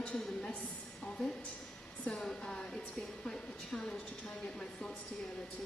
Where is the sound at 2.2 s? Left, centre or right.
Centre.